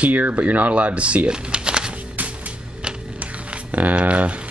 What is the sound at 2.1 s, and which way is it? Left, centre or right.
Music, right.